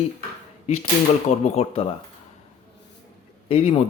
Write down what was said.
ইস্টবেঙ্গল কর্মকর্তারা। এরই মধ্যে।